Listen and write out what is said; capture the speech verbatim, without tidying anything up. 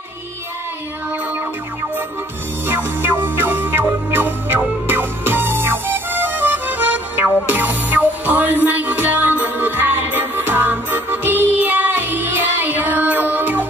E I O. Old MacDonald had a farm, E I E I O.